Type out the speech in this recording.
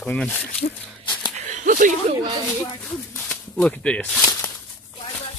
Women. Lead the way. Look at this.